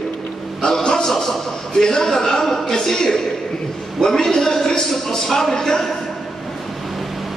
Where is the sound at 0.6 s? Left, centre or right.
Left.